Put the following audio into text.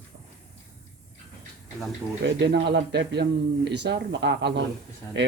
Alam po. Pwede nang alantep yung isar, makakalog. Eh,